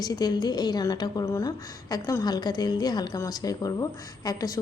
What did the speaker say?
বেশি তেল দিয়ে এই রান্নাটা করব না, একদম হালকা তেল দিয়ে হালকা মশলায় করব। একটা।